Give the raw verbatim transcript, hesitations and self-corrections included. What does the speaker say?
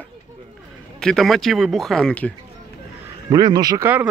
Какие-то мотивы буханки. Блин, ну шикарно.